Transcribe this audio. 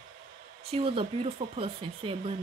She was a beautiful person, said Bunny.